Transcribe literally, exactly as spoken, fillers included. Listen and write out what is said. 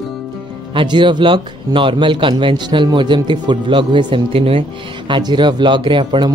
ଆଜିର vlog normal କନଭେନ୍ସନାଲ ମୋର ଯେମିତି ଫୁଡ୍ ଭ୍ଲଗ୍ ହୁଏ ସେମିତି ନୁହେଁ। ଆଜିର ଭ୍ଲଗ୍ରେ ଆପଣ।